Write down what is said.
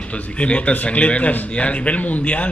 De motocicletas a nivel mundial. A nivel mundial.